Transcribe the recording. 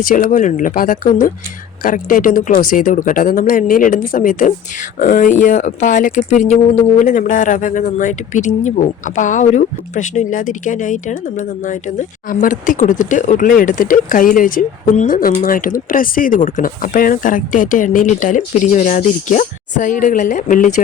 പോലെ ഉണ്ടല്ലോ, അപ്പോൾ അതൊക്കെ ഒന്ന് കറക്റ്റായിട്ടൊന്ന് ക്ലോസ് ചെയ്ത് കൊടുക്കട്ടെ. അത് നമ്മൾ എണ്ണയിലിടുന്ന സമയത്ത് ഈ പാലൊക്കെ പിരിഞ്ഞു പോകുന്ന പോലെ നമ്മുടെ ആ റവ അങ്ങ് നന്നായിട്ട് പിരിഞ്ഞു പോകും. അപ്പോൾ ആ ഒരു പ്രശ്നം ഇല്ലാതിരിക്കാനായിട്ടാണ് നമ്മൾ നന്നായിട്ടൊന്ന് അമർത്തി കൊടുത്തിട്ട് ഉരുള എടുത്തിട്ട് കയ്യിൽ വെച്ച് ഒന്ന് നന്നായിട്ടൊന്ന് പ്രസ് ചെയ്ത് കൊടുക്കണം. അപ്പോഴാണ് കറക്റ്റായിട്ട് എണ്ണയിലിട്ടാലും പിരിഞ്ഞു വരാതിരിക്കുക. സൈഡുകളെല്ലാം വെള്ളിച്ച.